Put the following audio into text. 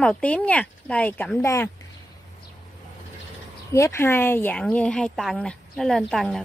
Màu tím nha. Đây cẩm đan. Ghép hai dạng như hai tầng nè, nó lên tầng nè.